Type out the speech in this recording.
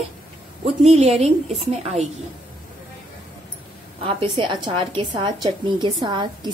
उतनी लेयरिंग इसमें आएगी। आप इसे अचार के साथ, चटनी के साथ,